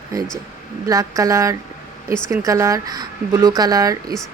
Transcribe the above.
এই যে black colour, skin colour, blue colour.